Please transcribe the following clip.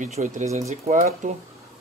28304.